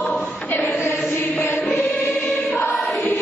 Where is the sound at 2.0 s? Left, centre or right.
Left.